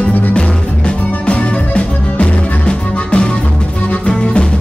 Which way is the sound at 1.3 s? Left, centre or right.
Left.